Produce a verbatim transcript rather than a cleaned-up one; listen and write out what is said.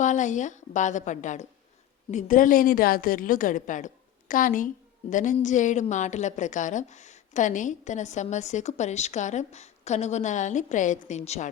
గోపాలయ్య బాధపడ్డాడు. నిద్రలేని రాత్రులు గడిపాడు. కానీ ధనంజయుడి మాటల ప్రకారం తనే తన సమస్యకు పరిష్కారం కనుగొనాలని ప్రయత్నించాడు.